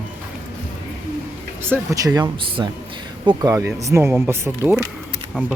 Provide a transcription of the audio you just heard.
Все, по чаям все. По каві. Знову Амбасадор.